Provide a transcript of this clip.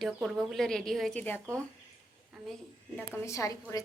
Video করবো বলে ready হয়েছি। দেখো আমি শাড়ি পরে।